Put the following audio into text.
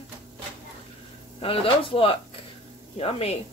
How do those look? Yummy.